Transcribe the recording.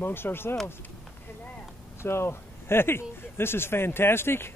Amongst ourselves. So, hey, this is fantastic.